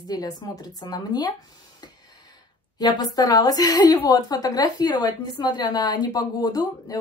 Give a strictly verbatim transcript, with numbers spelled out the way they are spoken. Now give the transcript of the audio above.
Изделие смотрится на мне. Я постаралась его отфотографировать, несмотря на непогоду.